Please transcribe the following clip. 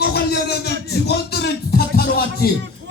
관련해서 직원들을 탓하러 왔지.